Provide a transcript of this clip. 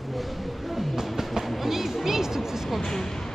On jej w miejscu przeskoczył.